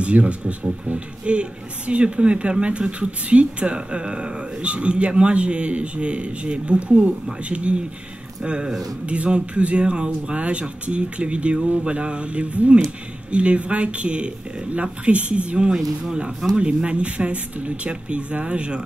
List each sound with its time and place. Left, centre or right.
0.0 s speech: right